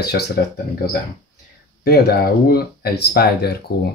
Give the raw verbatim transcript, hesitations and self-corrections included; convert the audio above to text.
Se szerettem igazán. Például egy Spyderco.